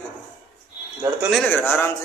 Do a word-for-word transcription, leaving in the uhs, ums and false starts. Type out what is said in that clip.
डर तो नहीं लग रहा? आराम से।